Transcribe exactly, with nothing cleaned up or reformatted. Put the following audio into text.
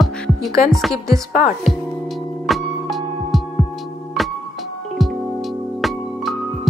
You can skip this part.